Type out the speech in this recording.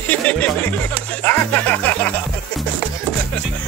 Nee, mach ich nicht.